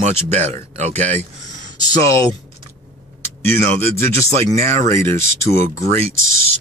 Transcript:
Much better, okay? So, you know, they're just like narrators to a great